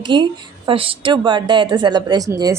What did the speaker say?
First birthday అయితే celebration చేసి.